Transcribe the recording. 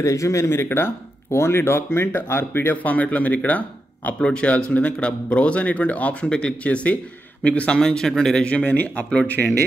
రెజ్యూమేని మీరు ఇక్కడ only document are PDF ఫార్మేట్లో మీరు ఇక్కడ అప్లోడ్ చేయాల్సి ఉంటుంది. ఇక్కడ బ్రౌజ్ అనేటువంటి ఆప్షన్పై క్లిక్ చేసి మీకు సంబంధించినటువంటి రెజ్యూమేని అప్లోడ్ చేయండి.